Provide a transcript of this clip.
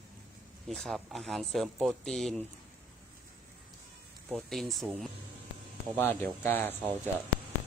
นี่ครับ อาหารเสริมโปรตีน โปรตีนสูง เพราะว่าเดี๋ยวก้าเขาจะ